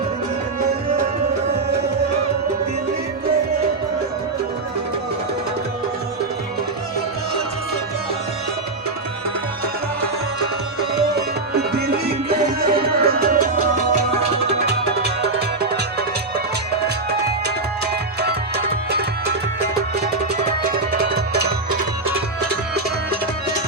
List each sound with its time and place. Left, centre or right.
12.3 s music: right
18.9 s music: right
20.7 s music: right